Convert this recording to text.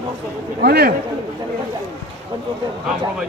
હાલે.